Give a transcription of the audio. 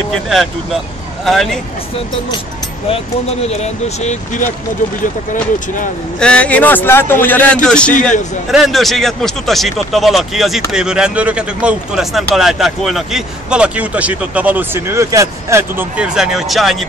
Egyébként el tudna állni. Azt szerinted most lehet mondani, hogy a rendőrség direkt nagyobb ügyet akar ebből csinálni? Én azt látom, hogy a rendőrséget most utasította valaki, az itt lévő rendőröket, ők maguktól ezt nem találták volna ki, valaki utasította valószínű őket, el tudom képzelni, hogy Csányi.